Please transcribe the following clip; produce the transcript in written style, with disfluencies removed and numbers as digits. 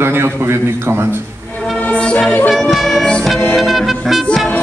Odpowiednich komend.